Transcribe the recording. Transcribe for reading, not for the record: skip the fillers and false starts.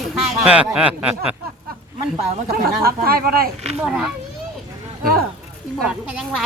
มันเปล่ามันก็ไปนั่ง ทับทายบ่ได้ บ่ได้ เออ อีบอนก็ยังว่า